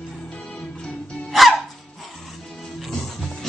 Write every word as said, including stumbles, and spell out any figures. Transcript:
(no speech)